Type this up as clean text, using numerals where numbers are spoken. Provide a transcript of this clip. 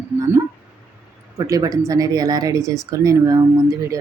Potli buttons అనేది ఎలా ready చేసుకోవాలి నేను ముందు వీడియో.